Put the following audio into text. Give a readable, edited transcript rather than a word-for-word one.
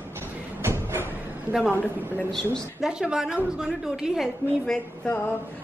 The amount of people in the shoes. That's Shavana, who's going to totally help me with